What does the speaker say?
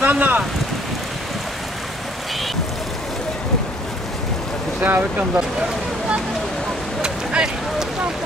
Anna! Stanno.